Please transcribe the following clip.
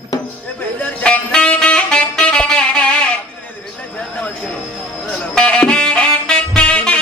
இப்ப எல்லாரும் சேர்ந்து.